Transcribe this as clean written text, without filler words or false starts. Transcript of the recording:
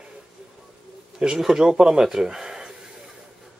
Jeżeli chodzi o parametry,